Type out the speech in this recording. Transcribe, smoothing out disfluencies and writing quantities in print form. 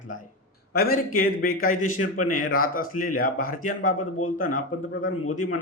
आहे. अमेरिकेत बेकायदेशीरपणे राहत असलेल्या भारतीयांबाबत बोलताना पंतप्रधान मोदी.